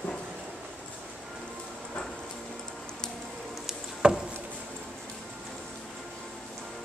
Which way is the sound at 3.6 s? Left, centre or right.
Centre.